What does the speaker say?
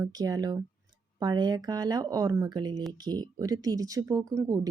നോക്കിയാലോ? പഴയകാല ഓർമ്മകളിലേക്ക് ഒരു തിരിച്ചുപോക്കും കൂടി.